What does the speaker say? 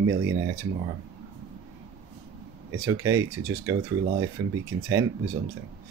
Millionaire tomorrow. It's okay to just go through life and be content with something.